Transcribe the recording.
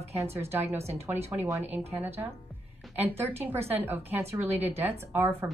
Cancers diagnosed in 2021 in Canada, and 13% of cancer-related deaths are from